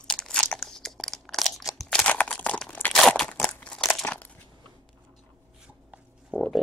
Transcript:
4